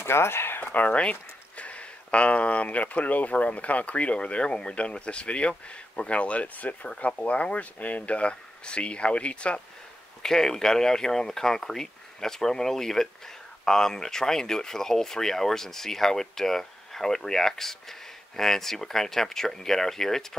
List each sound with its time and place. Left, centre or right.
0.0 s speech: left
0.7 s speech: left; by 20.2 s centre